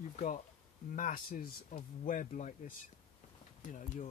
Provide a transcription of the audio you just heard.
You've got masses of web like this, you know,